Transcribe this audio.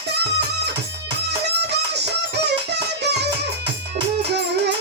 ভালোবাসা বলতে গেলে হৃদয়।